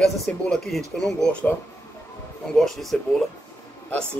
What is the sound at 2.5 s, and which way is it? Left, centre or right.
Speech, centre.